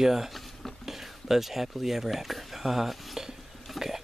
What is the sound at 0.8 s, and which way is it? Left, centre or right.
Speech, centre.